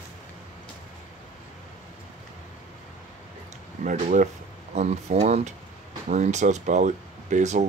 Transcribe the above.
Megalith unformed. Marine says basal